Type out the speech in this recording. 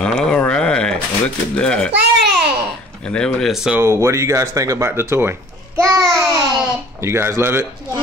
All right, look at that. Play with it. And there it is. So what do you guys think about the toy? Good. You guys love it? Yeah.